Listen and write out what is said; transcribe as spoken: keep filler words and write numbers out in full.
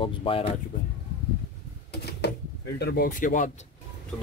Box बाहर आ चुका है। फिल्टर बॉक्स के बाद। तो।